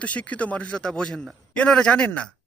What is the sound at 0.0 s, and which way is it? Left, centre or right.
A man's voice, centre.